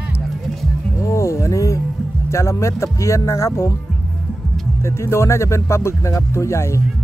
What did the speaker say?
โอ้อันนี้จาระเม็ดตะเพียนนะครับผม แต่ที่โดนน่าจะเป็นปลาบึกนะครับตัวใหญ่